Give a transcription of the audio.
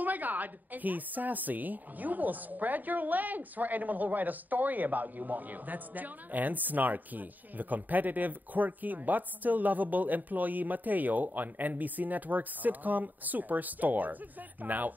Oh my God! He's sassy. You will spread your legs for anyone who'll write a story about you, won't you? And snarky. The competitive, quirky, but still lovable employee Mateo on NBC Network's sitcom Superstore. Now